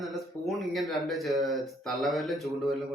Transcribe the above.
നല്ല സ്പൂൺ ഇങ്ങനെ രണ്ട് തള്ളവിരലും ചൂണ്ടുവിരലും.